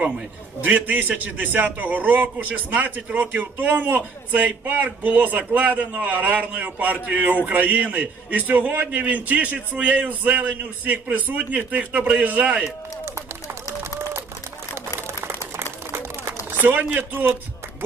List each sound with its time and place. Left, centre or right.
0.6 s a man's voice: right
15.2 s a sound: right
16.5 s speech: right